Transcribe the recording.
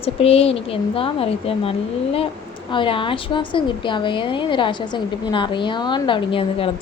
വെച്ചപ്പോഴേ എനിക്ക് എന്താണെന്നറിയത്തില്ല, നല്ല ആ ഒരു ആശ്വാസം കിട്ടി. ആ വേദനയിൽ നിന്നൊരു ആശ്വാസം കിട്ടിയപ്പോൾ ഞാൻ അറിയാണ്ട് അവിടെ ഇങ്ങനെ ഒന്ന് കിടന്നു.